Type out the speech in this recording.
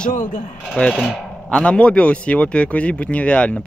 Долго. Поэтому. А на Мобиусе его перекрутить будет нереально.